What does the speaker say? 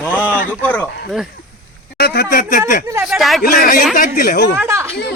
ಹತ್ತೆ ಹತ್ತೆ ಹತ್ತೆ. ಸ್ಟಾರ್ಟ್. ಇಲ್ಲ, ಎಂತ ಆಗ್ತಿಲ್ಲ, ಹೋಗು.